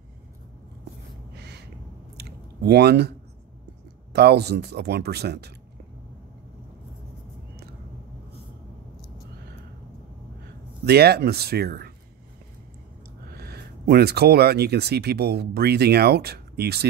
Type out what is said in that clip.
1/1000th of 1%. The atmosphere. When it's cold out and you can see people breathing out, you see